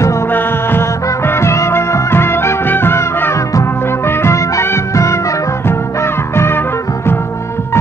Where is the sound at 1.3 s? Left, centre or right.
Left.